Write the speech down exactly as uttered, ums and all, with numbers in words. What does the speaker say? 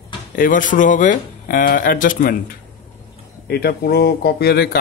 এবার শুরু হবে অ্যাডজাস্টমেন্ট। এটা পুরো কপিয়ারের।